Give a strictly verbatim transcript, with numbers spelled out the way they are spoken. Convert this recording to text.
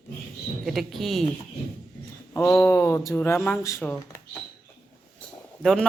এটা কি? ও, জোড়া মাংস। ধন্যবাদ।